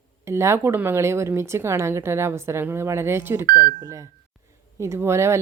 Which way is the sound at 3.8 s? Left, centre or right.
Right.